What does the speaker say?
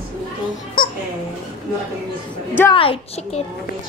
Die, chicken.